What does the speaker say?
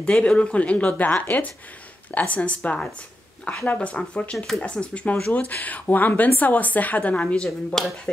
قد بيقولوا لكم ال Inglot بعقد، ال Essence بعد أحلى، بس unfortunately ال Essence مش موجود، وعم بنسى وصي حدا عم يجي من برا.